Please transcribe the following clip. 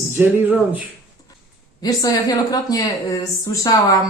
Dziel i rządź. Wiesz co, ja wielokrotnie słyszałam.